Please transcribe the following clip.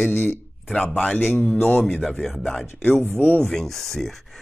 Ele trabalha em nome da verdade. Eu vou vencer.